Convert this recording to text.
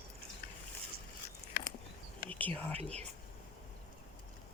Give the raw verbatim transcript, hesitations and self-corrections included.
Які гарні.